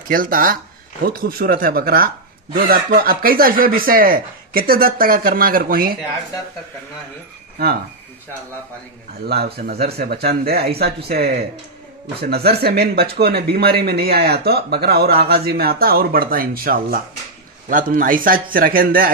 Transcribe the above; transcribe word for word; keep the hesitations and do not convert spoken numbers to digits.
खेलता बहुत खूबसूरत है बकरा। दो दांत को अब कैसा शुएब इसे कितने दांत तक करना अगर कोई? आठ दांत तक करना है। हाँ, इंशाअल्लाह पालेंगे। अल्लाह उसे नजर से बचान दे। ऐसा उसे उसे नजर से मेन बचको ने बीमारी में नहीं आया तो बकरा और आगाजी में आता और बढ़ता है इंशाअल्लाह। अल्लाह तुम ऐसा रखें दे।